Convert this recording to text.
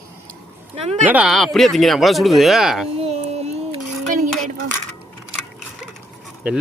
என்னடா அப்படியே திங்கிறேன், அவ்வளோ சுடுது. எனக்கு இதை எடுப்போம்.